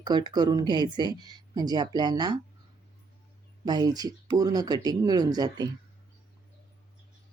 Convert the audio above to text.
Cut करून घ्यायचे, म्हणजे आपल्याला बाहीची पूर्ण कटिंग मिळून जाते.